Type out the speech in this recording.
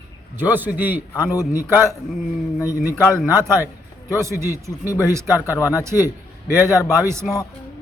જ્યાં સુધી આનો નિકાલ ના થાય ત્યાં સુધી ચૂંટણી બહિષ્કાર કરવાના છીએ. 2022માં.